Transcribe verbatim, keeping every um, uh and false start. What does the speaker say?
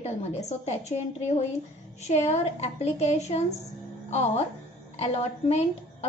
मध्ये सो त्याची एंट्री होईल. Share applications or allotment.